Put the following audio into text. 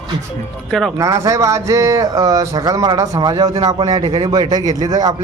नानासाहेब, आज जे सकल मराठा समाजावतीनं आपण या ठिकाणी बैठक घेतली, तर आपल्या.